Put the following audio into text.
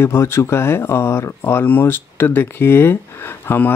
हो चुका है और ऑलमोस्ट देखिए हमारा।